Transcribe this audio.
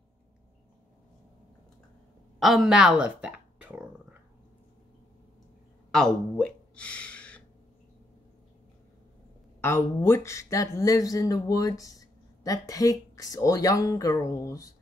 A malefactor. A witch. A witch that lives in the woods, that takes all young girls.